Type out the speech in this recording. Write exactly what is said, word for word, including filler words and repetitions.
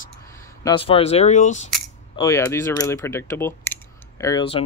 Now, as far as aerials, oh yeah, these are really predictable. Aerials are